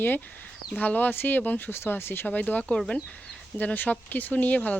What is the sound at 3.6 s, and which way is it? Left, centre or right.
Speech, left.